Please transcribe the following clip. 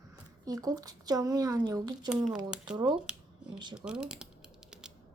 이 꼭지점이 한 여기쯤으로 오도록 이런 식으로.